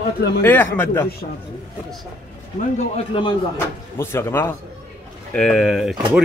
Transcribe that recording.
إيه يا أحمد ده؟ مانجا واكله مانجا. بص يا جماعة، الكابوريا.